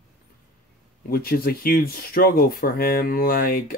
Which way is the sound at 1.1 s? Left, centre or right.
Left.